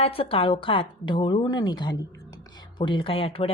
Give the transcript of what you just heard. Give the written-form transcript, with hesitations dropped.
काळोखात ढवळून निघाली होती. पुढील काही आठवड्या.